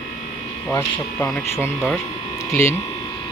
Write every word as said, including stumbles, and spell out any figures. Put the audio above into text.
ওয়ার্কশপটা অনেক সুন্দর, ক্লিন।